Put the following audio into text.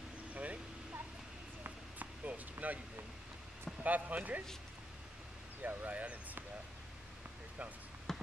How many? Cool. No, you didn't. 500? Yeah, right. I didn't see that. Here it comes.